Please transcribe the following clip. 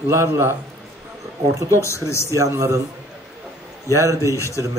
Larla Ortodoks Hristiyanların yer değiştirmesi.